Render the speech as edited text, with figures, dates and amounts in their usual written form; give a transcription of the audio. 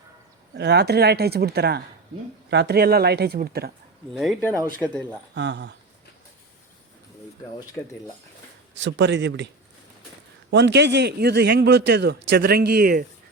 ರಾತ್ರಿ ಲೈಟ್ ಹಚ್ಚಿ ಬಿಡ್ತಾರಾ? ರಾತ್ರಿ ಎಲ್ಲ ಲೈಟ್ ಹಚ್ಚಿ ಬಿಡ್ತಾರಾ? ಲೈಟ್ ಏನು ಅವಶ್ಯಕತೆ ಇಲ್ಲ. ಹಾಂ ಹಾಂ ಲೈಟ್ ಅವಶ್ಯಕತೆ ಇಲ್ಲ. ಸೂಪರ್ ಇದೆ ಬಿಡಿ. 1 ಕೆಜಿ ಇದು ಹೆಂಗೆ ಬೀಳುತ್ತೆ ಅದು ಚದರಂಗಿ?